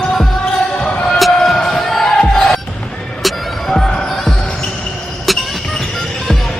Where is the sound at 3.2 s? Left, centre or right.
Centre.